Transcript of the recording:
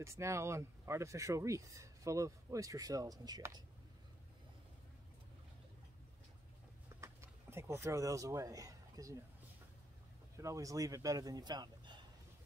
It's now an artificial reef full of oyster shells and shit. I think we'll throw those away, because, you know, you should always leave it better than you found it.